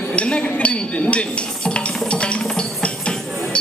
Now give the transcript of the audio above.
Din din din.